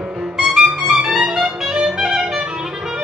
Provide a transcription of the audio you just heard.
(no speech)